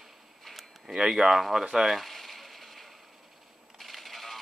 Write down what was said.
Yeah, you got him. I was to say.